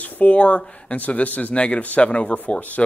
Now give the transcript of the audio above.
4, and so this is negative 7 over 4. So